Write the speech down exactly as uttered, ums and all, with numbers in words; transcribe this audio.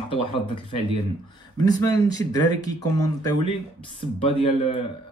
نعطيو واحد ردة الفعل ديالنا. بالنسبة لشي الدراري كيكومونطيو لي بالسبه ديال.